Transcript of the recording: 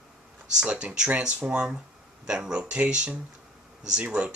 Selecting transform, then rotation, Z-rotate.